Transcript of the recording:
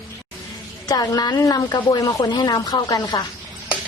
จากนั้นนำกระบวยมาคนให้น้ำเข้ากันค่ะ